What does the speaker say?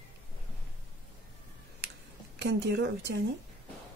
كنديرو عاوتاني.